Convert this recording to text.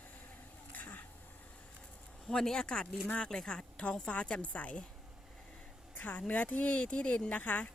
ค่ะ วันนี้อากาศดีมากเลยค่ะ ท้องฟ้าแจ่มใส ค่ะ เนื้อที่ที่ดินนะคะ